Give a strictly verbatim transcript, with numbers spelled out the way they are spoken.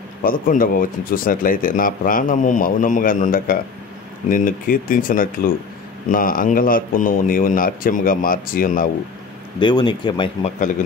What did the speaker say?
పదకొండవ వచనం చూసినట్లయితే, నా ప్రాణము మౌనముగా నుండక నిన్ను కీర్తించినట్లు నా అంగలార్పును నీవు నాట్యముగా మార్చి ఉన్నావు. దేవునికి మహిమ కలుగు.